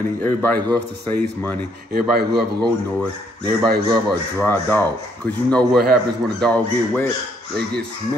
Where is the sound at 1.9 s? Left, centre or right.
Right.